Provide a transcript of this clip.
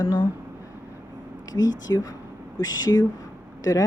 Квітів, кущів, дерев.